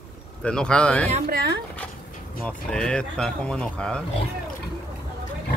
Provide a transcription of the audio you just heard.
Está enojada, ¿eh? ¿Tiene hambre, ah? No sé, está como enojada.